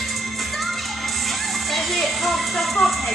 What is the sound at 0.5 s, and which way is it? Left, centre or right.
Music, centre.